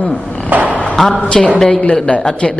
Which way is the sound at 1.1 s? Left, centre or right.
Left.